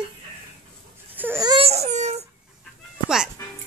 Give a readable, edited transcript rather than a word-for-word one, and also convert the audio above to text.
What?